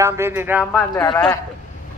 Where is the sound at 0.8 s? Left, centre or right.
Centre.